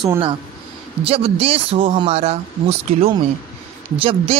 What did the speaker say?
सोना। जब देश हो हमारा मुश्किलों में, जब देश।